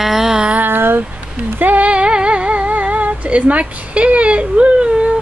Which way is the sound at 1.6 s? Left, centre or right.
Right.